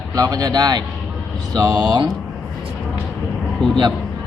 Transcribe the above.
เราก็จะได้ 2 คูณกับ